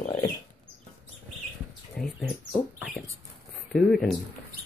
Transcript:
These birds, oh, I got food and